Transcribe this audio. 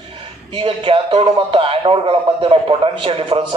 ಈಗ ಕ್ಯಾಥೋಡ್ ಮತ್ತು ಆನೋಡ್ಗಳ ಮಧ್ಯೆ ನಾವು ಪೊಟೆನ್ಷಿಯಲ್ ಡಿಫರೆನ್ಸ್.